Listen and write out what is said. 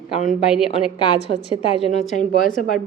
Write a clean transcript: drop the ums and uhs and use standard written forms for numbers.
কারণ বাইরে অনেক কাজ হচ্ছে, তার জন্য হচ্ছে আমি ভয়েস ওভার।